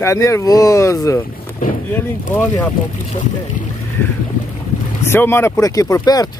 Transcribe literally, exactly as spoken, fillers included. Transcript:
Tá nervoso. E ele engole, rapaz, o bicho é terrível. O senhor mora por aqui por perto?